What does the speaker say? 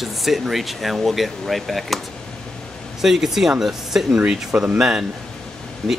The sit and reach, and we'll get right back into it. So you can see on the sit and reach for the men, the